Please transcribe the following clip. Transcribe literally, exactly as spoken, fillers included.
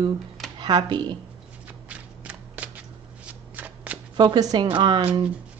Happy. Focusing on